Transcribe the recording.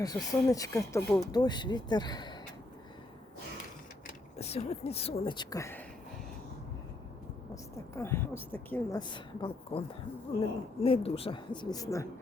Кажу, сонечко, то був дощ, вітер. Сьогодні сонечко. Ось такий у нас балкон. Ну, не дуже, звісно.